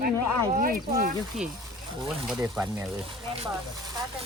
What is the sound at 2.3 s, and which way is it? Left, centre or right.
Speech, centre.